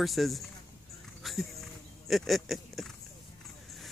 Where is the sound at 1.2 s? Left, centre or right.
Centre.